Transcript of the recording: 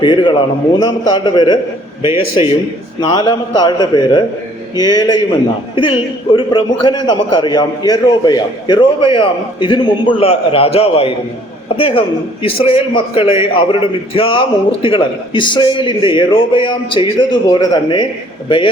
പേരുകളാണ്. മൂന്നാമത്തെ ആളുടെ പേര് ബയസയും നാലാമത്തെ ആളുടെ പേര് ഏലയുമെന്നാണ്. ഇതിൽ ഒരു പ്രമുഖനെ നമുക്കറിയാം, യെരോബയാം. യെരോബയാം ഇതിനു മുമ്പുള്ള രാജാവായിരുന്നു. അദ്ദേഹം ഇസ്രായേൽ മക്കളെ അവരുടെ മിഥ്യാമൂർത്തികളല്ല, ഇസ്രായേലിന്റെ യെരോബയാം ചെയ്തതുപോലെ തന്നെ.